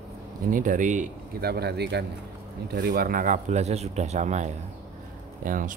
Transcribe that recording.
Ini dari kita perhatikan, ini dari warna kabel aja sudah sama ya. Yang